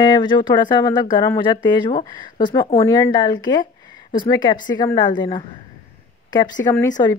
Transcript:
जो थोड़ा सा मतलब गर्म हो जाए तेज़ वो, तो उसमें ओनियन डाल के उसमें कैप्सिकम डाल देना, कैप्सिकम नहीं सॉरी।